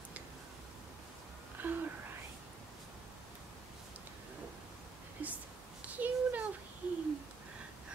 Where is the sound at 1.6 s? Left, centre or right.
Right.